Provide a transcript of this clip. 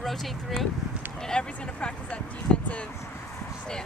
Rotate through, and everybody's going to practice that defensive stance.